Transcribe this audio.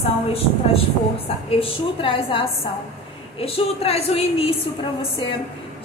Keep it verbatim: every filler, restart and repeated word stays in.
Exu traz força, Exu traz a ação, Exu traz o início para você.